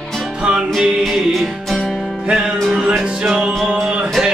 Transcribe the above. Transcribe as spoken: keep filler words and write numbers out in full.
Upon me and let your